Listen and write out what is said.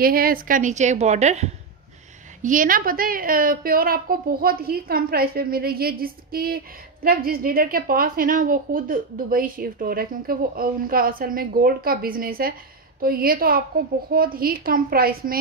ये है इसका नीचे एक बॉर्डर। ये ना पता है प्योर आपको बहुत ही कम प्राइस पे मिले। ये जिसकी मतलब जिस डीलर के पास है ना वो खुद दुबई शिफ्ट हो रहा है, क्योंकि वो उनका असल में गोल्ड का बिजनेस है। तो ये तो आपको बहुत ही कम प्राइस में।